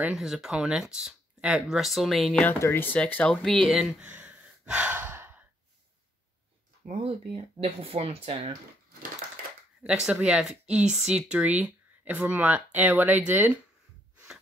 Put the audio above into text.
His opponent at WrestleMania 36. I'll be in, where will it be? The Performance Center. Next up, we have EC3. And what I did,